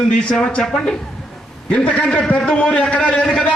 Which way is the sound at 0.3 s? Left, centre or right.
Centre.